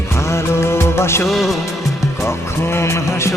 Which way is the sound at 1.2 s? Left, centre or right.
Centre.